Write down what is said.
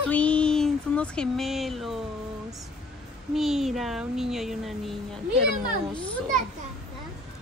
Twins, unos gemelos. Mira, un niño y una niña. Qué hermoso. Mira, mami, una taza.